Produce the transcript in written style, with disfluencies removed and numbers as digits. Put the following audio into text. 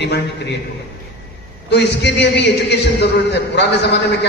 Demand create होगा। तो इसके लिए भी एजुकेशन जरूरत है। पुराने जमाने में क्या